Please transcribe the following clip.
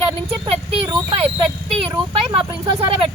నుంచి ప్రతి రూపాయి మా ప్రిన్సిపల్ సారే.